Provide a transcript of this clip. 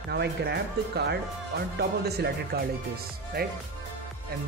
Now I grab the card on top of the selected card like this, right? And